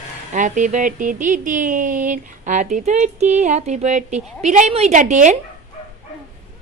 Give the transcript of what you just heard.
Happy birthday, Didin. Happy birthday, happy birthday. Pilay mo edad din?